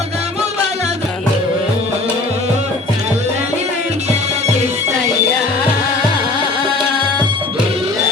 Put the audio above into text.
కృష్ణయ్యా.